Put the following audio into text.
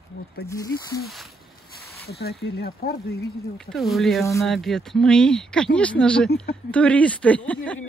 Вот поднялись мы по тропе леопарда и видели вот Кто у Лео на обед? Мы, конечно же, туристы.